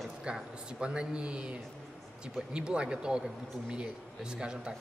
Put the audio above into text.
Рывка. То есть, типа, она не, типа, не была готова как будто умереть. То есть, скажем так.